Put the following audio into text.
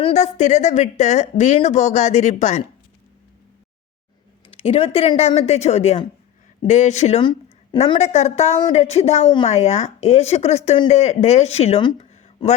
സ്ഥിരത വിട്ട് വീണു പോകാതിരിപ്പാൻ. 22-ാമത്തെ ചോദ്യം, ഡേഷിലും നമ്മുടെ കർത്താവും രക്ഷിതാവുമായ യേശുക്രിസ്തുവിന്റെ ഡേഷിലും.